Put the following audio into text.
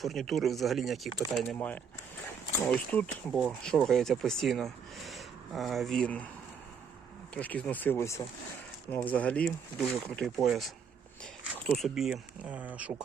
Фурнітури взагалі ніяких питань немає. Ну, ось тут, бо шоргається постійно, він трошки зносилося. Ну, а взагалі дуже крутий пояс. Хто собі шукає.